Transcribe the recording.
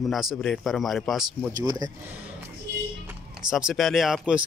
मुनासिब रेट पर हमारे पास मौजूद है। सबसे पहले आपको इस।